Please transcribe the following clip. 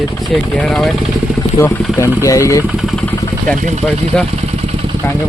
છે ઘેર આવે. જો ટેમ્પી આવી ગઈ, ટેમ્પી ભરી દીધા કારણ કે.